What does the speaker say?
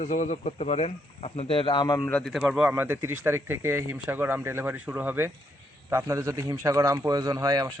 যোগাযোগ করতে পারেন, আপনাদের আম আমরা দিতে পারবো। আমাদের 30 তারিখ থেকে হিমসাগর আম ডেলিভারি শুরু হবে। তো আপনাদের যদি হিমসাগর আম প্রয়োজন হয় আমার।